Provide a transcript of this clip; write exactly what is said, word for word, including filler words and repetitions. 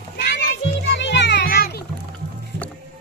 Necesito.